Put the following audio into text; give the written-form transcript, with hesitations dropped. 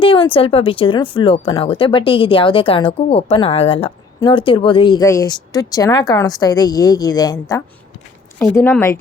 ಒಂದು ಸ್ವಲ್ಪ ಬಿಚ್ಚಿದ್ರೂ full open ಆಗುತ್ತೆ. ಬಟ್ ಈಗ ಇದು ಯಾವುದೇ ಕಾರಣಕ್ಕೂ ಓಪನ್ ಆಗಲ್ಲ. ನೋಡ್ತಿರ್ಬೋದು ಈಗ ಎಷ್ಟು ಚೆನ್ನಾಗಿ ಕಾಣಿಸ್ತಾ ಇದೆ, ಹೇಗಿದೆ ಅಂತ. ಇದನ್ನು ಮಲ್ಟಿ.